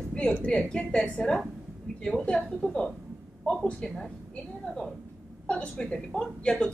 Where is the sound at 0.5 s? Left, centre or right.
Centre.